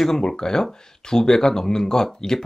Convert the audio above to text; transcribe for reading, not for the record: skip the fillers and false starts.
은 뭘까요? 두 배가 넘는 것. 이게